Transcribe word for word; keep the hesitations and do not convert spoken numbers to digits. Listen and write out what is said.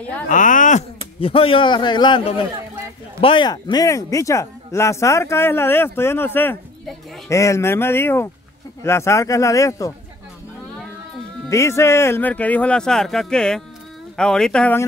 Ah, yo, yo arreglándome. Vaya, miren, bicha, la zarca es la de esto, yo no sé. ¿De qué? Elmer me dijo, la zarca es la de esto. Dice Elmer que dijo la zarca que ahorita se van a